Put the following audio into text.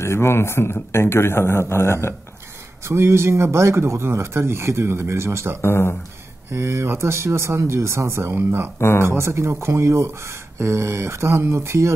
随分遠距離だね、なんかね。その友人がバイクのことなら2人に聞けというのでメールしました。私は33歳女、川崎の紺色、二班の TR。